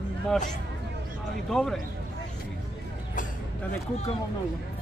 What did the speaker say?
Baš, ali dobro je. Da ne kukamo mnogo.